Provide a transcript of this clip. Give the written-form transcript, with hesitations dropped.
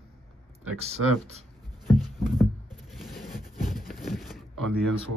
Except on the insole.